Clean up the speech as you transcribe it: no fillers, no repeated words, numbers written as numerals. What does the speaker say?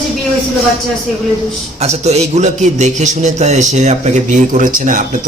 বিয়ে হয়েছিল, বাচ্চা আছে, এগুলো দোষ। আচ্ছা, তো এইগুলো কি দেখে শুনে তাই এসে আপনাকে বিয়ে করেছে না? আপনি তো